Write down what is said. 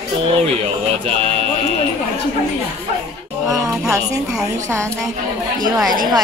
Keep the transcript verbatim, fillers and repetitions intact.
Oreo 㗎咋？哇！頭先睇相呢，以為呢個。